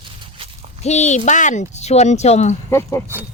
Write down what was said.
ที่บ้านชวนชม